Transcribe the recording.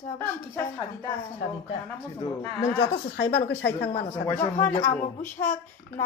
Tam kisa sadi ta, sadi ta. Khana muchungo ta. Nwng joto se sai mano khe sai thang mano sadi. Jokhon amo bwsak.